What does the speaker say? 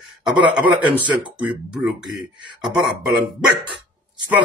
A bara M5 kui bloqué, a bara balan gbek.